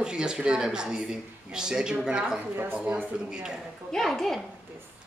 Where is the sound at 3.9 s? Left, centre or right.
Centre.